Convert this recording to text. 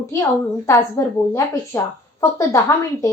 मुठी आवळून तासभर बोलण्यापेक्षा फक्त 10 मिनिटे.